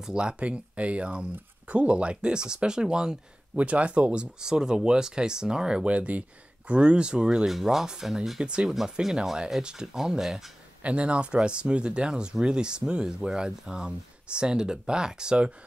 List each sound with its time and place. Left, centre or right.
0.0 s speech: centre
3.5 s speech: right
5.9 s speech: right
7.4 s speech: centre
9.0 s speech: centre
10.8 s speech: right